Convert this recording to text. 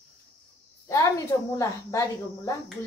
क्या मिठो मुला, बारीको मुला।